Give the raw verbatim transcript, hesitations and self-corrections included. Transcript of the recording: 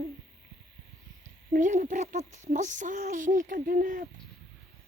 Ну, є, наприклад, масажний кабінет.